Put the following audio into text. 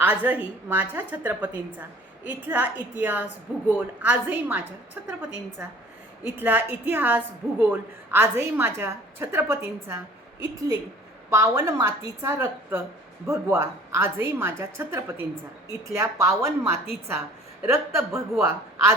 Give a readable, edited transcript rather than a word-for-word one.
आजही माझ्या छत्रपतींचा. इथला इतिहास भूगोल आजही माझ्या छत्रपतींचा. इथला इतिहास भूगोल आजही माझ्या छत्रपतींचा. इथली पावन मातीचा रक्त भगवा आजही माझ्या छत्रपतींचा. इथल्या पावन मातीचा रक्त भगवा.